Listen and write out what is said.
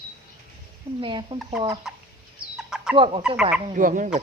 คุณแม่คุณพ่อ จวกออกจากบาด จวกมันก็